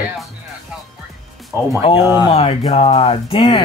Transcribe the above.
Oh my god. Oh my god. Damn.